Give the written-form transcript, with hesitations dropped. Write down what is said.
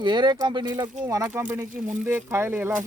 వేరే కంపెనీలకు మన కంపెనీకి ముందే కాయలు ఎలా